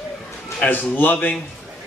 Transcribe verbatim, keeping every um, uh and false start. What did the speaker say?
As loving,